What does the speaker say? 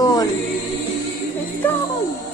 It's gone.